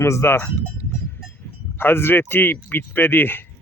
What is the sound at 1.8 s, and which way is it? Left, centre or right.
Speech, left.